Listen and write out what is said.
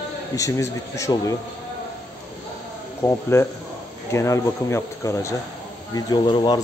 İşimiz bitmiş oluyor. Komple genel bakım yaptık araca. Videoları var.